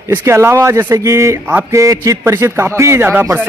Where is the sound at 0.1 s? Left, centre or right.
Right.